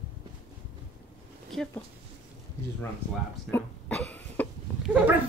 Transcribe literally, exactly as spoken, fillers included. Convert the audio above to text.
Careful. He just runs laps now.